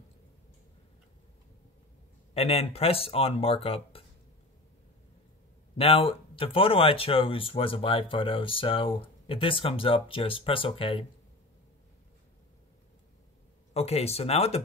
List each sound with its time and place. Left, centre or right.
2.3 s speech: left
5.8 s speech: left
13.7 s speech: left